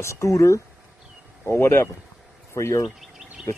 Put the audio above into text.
A scooter or whatever for the